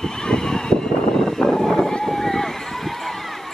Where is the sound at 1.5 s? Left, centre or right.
Centre.